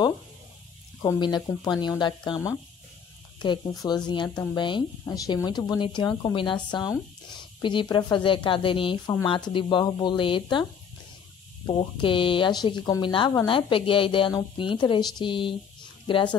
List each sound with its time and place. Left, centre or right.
1.0 s speech: centre